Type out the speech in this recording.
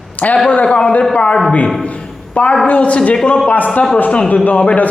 এরপর দেখো আমাদের part B. Part B হচ্ছে যে কোনো পাঁচটা প্রশ্ন উত্তর দিতে হবে। এটা।